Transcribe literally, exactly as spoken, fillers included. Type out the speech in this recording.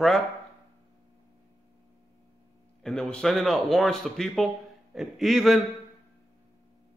Crap. And they were sending out warrants to people, and even